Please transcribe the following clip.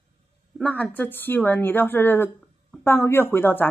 那这气温，你要是半个月回到咱。